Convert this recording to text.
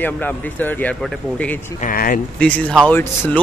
আমরা অমৃতসর এয়ারপোর্টে পৌঁছে গেছি and this is how it's.